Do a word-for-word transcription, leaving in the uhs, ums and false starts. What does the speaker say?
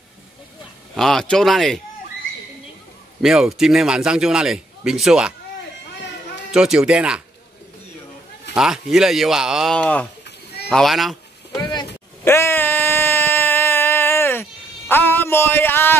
啊，住哪里？没有，今天晚上住哪里？民宿啊？住酒店啊？啊，娱乐游啊？哦，好玩哦。哎，阿妹啊。